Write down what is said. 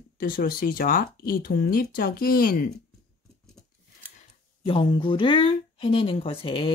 뜻으로 쓰이죠. 이 독립적인 연구를 해내는 것에.